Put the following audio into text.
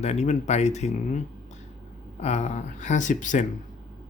แต่อันนี้มันไปถึง50 เซน